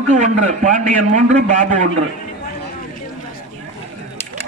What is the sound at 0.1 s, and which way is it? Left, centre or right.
A man's voice, centre.